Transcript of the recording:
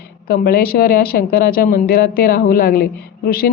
कंबळेश्वर या शंकराच्या मंदिरात ते राहू लागले. ऋषींना.